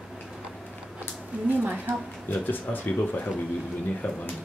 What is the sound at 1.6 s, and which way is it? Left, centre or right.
Speech, right.